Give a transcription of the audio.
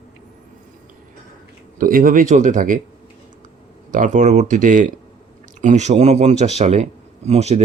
তো এভাবেই চলতে থাকে। তার পরবর্তীতে 1949 সালে মসজিদের।